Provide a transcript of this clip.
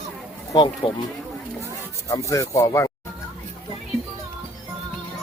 คลองถม อำเภอขอวัง